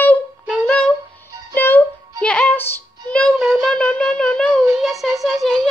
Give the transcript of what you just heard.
No, no, no, yes, no, no, no, no, no, no, no, yes, yes, yes, yes.